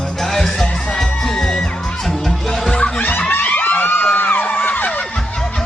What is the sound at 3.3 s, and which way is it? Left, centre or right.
Music, left.